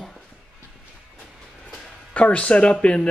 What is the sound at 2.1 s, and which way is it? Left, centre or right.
Speech, left.